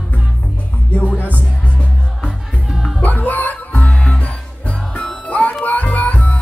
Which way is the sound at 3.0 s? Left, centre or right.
Left.